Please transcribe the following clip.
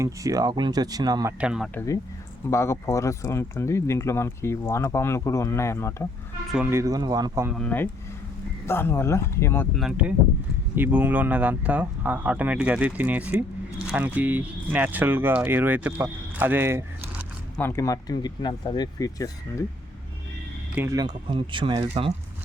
ఆకుల నుంచి వచ్చిన మట్టి అనమాట. ఇది బాగా పోరస్ ఉంటుంది. దీంట్లో మనకి వానపాములు కూడా ఉన్నాయన్నమాట. చూడండి, ఇదిగోని వానపాములు ఉన్నాయి. దానివల్ల ఏమవుతుందంటే ఈ భూమిలో ఉన్నదంతా ఆటోమేటిక్గా అదే తినేసి మనకి న్యాచురల్గా ఎరువు అయితే అదే మనకి మట్టిని గిట్టినంత అదే ఫీడ్ చేస్తుంది. దీంట్లో ఇంకా కొంచెం వేద్దాము.